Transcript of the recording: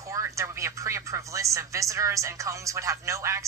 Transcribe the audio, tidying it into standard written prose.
Court, there would be a pre-approved list of visitors, and Combs would have no access.